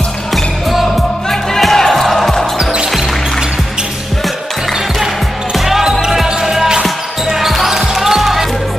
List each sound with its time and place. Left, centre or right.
1.6 s music: centre
5.7 s music: centre
7.3 s basketball bounce: centre